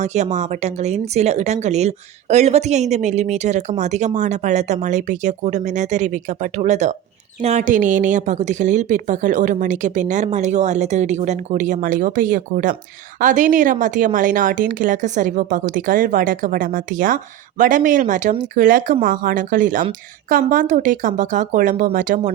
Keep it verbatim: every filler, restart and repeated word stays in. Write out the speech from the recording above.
ஆகிய மாவட்டங்களின் சில இடங்களில் எழுபத்தி ஐந்து மில்லிமீட்டருக்கும் அதிகமான பலத்த மழை பெய்யக்கூடும் என தெரிவிக்கப்பட்டுள்ளது. நாட்டின் ஏனைய பகுதிகளில் பிற்பகல் ஒரு மணிக்கு பின்னர் மழையோ அல்லது இடியுடன் கூடிய மழையோ பெய்யக்கூடும். அதே நேரம் மத்திய மலைநாட்டின் கிழக்கு சரிவு பகுதிகள், வடக்கு, வடமத்திய, வடமேல் மற்றும் கிழக்கு மாகாணங்களிலும், கம்பாந்தோட்டை, கம்பகா, கொழும்பு மற்றும்.